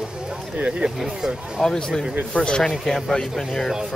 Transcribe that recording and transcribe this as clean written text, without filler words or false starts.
Obviously, first training camp, but you've been here for